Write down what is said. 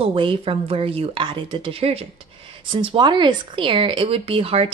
Away from where you added the detergent. Since water is clear, it would be hard